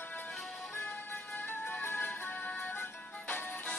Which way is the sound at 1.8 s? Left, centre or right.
Left.